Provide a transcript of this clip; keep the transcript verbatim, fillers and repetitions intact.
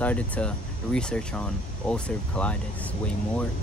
Started to research on ulcerative colitis way more.